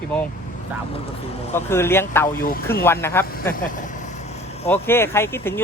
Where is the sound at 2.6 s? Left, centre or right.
Centre.